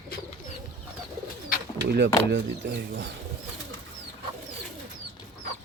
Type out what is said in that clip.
পুইলা পুইলা দিতে হইব।